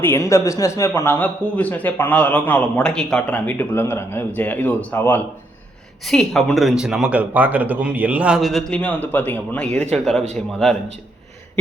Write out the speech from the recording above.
எந்த பிஸ்னஸுமே பண்ணாமல் பூ பிஸ்னஸே பண்ணாத அளவுக்கு நான் அவளை முடக்கி காட்டுறேன் வீட்டுக்குள்ளேங்கிறாங்க விஜயா. இது ஒரு சவால் சி அப்படின்னு இருந்துச்சு நமக்கு. அது பார்க்குறதுக்கும் எல்லா விதத்துலையுமே வந்து பார்த்திங்க அப்படின்னா எரிச்சல் தர விஷயமா தான் இருந்துச்சு.